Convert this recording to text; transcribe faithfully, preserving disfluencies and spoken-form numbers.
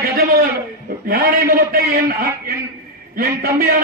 கஜமுக யானை முகத்தை என் என் என் தம்பியான.